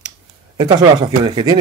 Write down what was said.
Estas son las opciones que tiene.